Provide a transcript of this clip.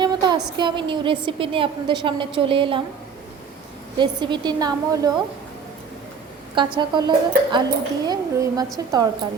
মতো আজকে আমি নিউ রেসিপি নিয়ে আপনাদের সামনে চলে এলাম। রেসিপিটির নাম হলো কাঁচা কলার আলু দিয়ে রুই মাছের তরকারি।